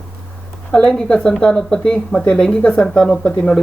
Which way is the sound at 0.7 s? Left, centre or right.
Centre.